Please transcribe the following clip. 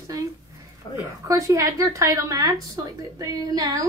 Oh, yeah. Of course, you had your title match, like they announced.